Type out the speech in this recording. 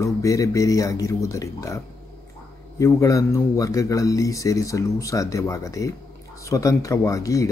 ಬೇರೆ ಬೇರೆಯಾಗಿರುವುದರಿಂದ ಇವುಗಳನ್ನು ವರ್ಗಗಳಲ್ಲಿ ಸೇರಿಸಲು ಸಾಧ್ಯವಾಗದೆ ಸ್ವತಂತ್ರವಾಗಿ.